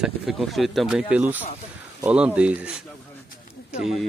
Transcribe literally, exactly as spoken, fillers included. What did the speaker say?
Isso aqui foi construído também pelos holandeses, que